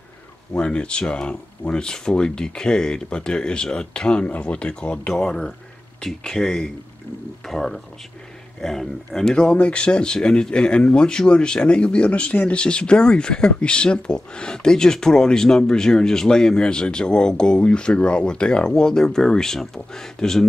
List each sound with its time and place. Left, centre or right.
0.6 s speech: left